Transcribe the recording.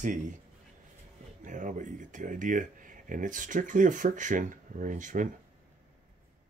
See now, but you get the idea. And it's strictly a friction arrangement.